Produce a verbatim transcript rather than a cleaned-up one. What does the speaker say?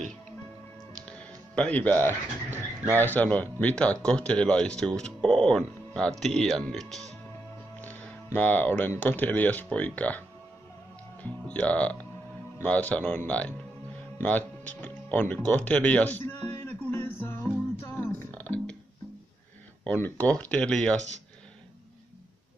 Päivää. Mä sanon, mitä kohteliaisuus on. Mä tiedän nyt. Mä olen kohtelias poika. Ja mä sanon näin. Mä on kohtelias. On kohtelias.